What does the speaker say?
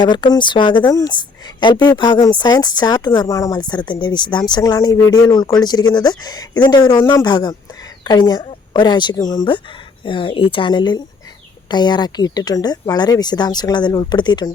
ഏവർക്കും സ്വാഗതം. LP വിഭാഗം സയൻസ് ചാർട്ട് നിർമ്മാണ മത്സരത്തിന്റെ വിശദാംശങ്ങളാണ് ഈ വീഡിയോയിൽ ഉൾക്കൊള്ളിച്ചിരിക്കുന്നത്. ഇതിന്റെ ഒരു ഒന്നാം ഭാഗം കഴിഞ്ഞ ഒരാഴ്ചയ്ക്ക് മുമ്പ് ഈ ചാനലിൽ തയ്യാറാക്കി ഇട്ടിട്ടുണ്ട്. വളരെ വിശദാംശങ്ങൾ അതിൽ ഉൾപ്പെടുത്തിയിട്ടുണ്ട്.